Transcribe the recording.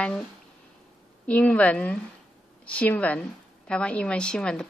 英文新闻，台湾英文新闻的。